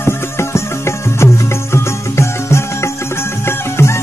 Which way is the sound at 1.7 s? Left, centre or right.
Left.